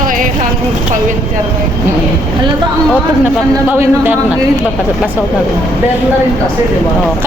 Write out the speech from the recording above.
Eh, hangin pa-winter na. Halata ang Autumn na, pa-winter na. Pasok na rin. Bed na rin kasi, di ba? Oh.